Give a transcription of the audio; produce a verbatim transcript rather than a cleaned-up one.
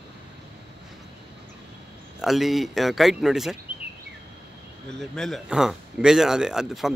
ಅಲ್ಲಿ ಕೈಟ್ ನೋಡಿ ಸರ್. ಎಲ್ಲಿ ಮೇಲೆ? ಹಾಂ, ಬೇಜಾರು ಅದೇ ಅದು ಫ್ರಮ್.